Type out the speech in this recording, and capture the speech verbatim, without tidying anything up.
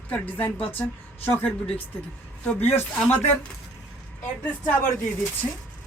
Design পাচ্ছেন শখের boutiques থেকে। তো ভিউয়ার্স, আমাদের অ্যাড্রেসটা আবার দিয়ে দিচ্ছি।